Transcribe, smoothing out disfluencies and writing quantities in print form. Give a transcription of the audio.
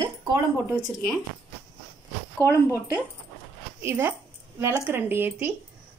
கோலம் போட்டு வச்சுருக்கேன். கோலம் போட்டு இதை விளக்கு ரெண்டு ஏற்றி.